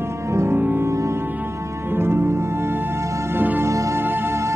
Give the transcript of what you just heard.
(no speech)